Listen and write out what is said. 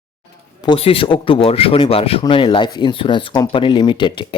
25 October শনিবার সোনালী life insurance company limited.